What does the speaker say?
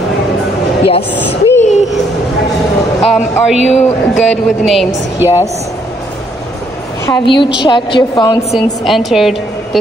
Yes. Wee. Are you good with names? Yes. Have you checked your phone since entered the